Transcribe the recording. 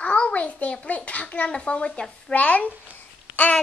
Always stay up late talking on the phone with your friends. And